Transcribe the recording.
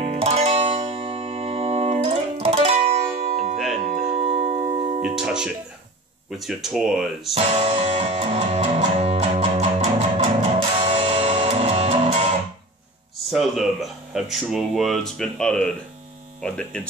And then you touch it with your toes. Seldom have truer words been uttered on the